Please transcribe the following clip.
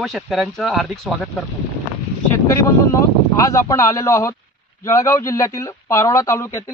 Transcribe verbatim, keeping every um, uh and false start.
शेतकऱ्यांचं हार्दिक स्वागत करतो. शेतकरी बंधूंनो, आज आपण आलेलो आहोत जळगाव जिल्ह्यातील पारोळा तालुक्यातील.